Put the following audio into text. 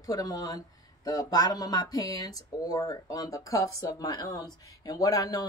Put them on the bottom of my pants or on the cuffs of my UMMs. And what I